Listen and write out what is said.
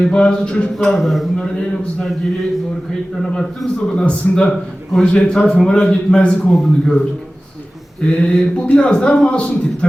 Bazı çocuklar var. Bunların e-nabızdan geri doğru kayıtlarına baktığımız zaman aslında konjenital femoral yetmezlik olduğunu gördük. Bu biraz daha masum tip.